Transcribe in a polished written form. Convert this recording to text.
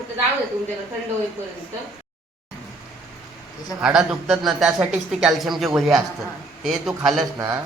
जाऊ दे तुमच्याकडे थंड होईपर्यंत. हाडा दुखतात ना, त्यासाठीच ती कॅल्शियमची गोळी असतात. ते तू खाल्लंस ना.